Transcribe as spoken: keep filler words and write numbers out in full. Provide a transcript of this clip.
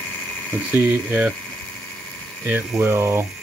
Let's see if it will.